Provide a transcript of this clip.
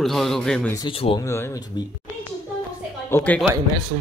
Thôi ok, mình sẽ xuống rồi, mình chuẩn bị. Ok các bạn, mình sẽ xuống.